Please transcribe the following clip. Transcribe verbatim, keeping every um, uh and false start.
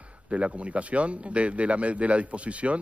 de la comunicación, de, de la, de la disposición.